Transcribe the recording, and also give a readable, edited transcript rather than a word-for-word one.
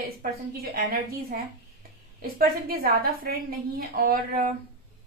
इस पर्सन की जो एनर्जीज हैं, इस पर्सन के ज्यादा फ्रेंड नहीं है और।